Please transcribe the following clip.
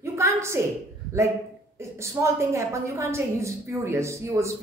You can't say, like, a small thing happens, you can't say he's furious, he was.